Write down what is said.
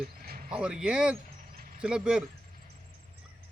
அவர் ஏன் சில பேர்.